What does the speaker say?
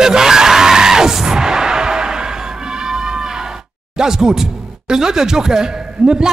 Ghost! That's good. It's not a joke, eh? Ne blague.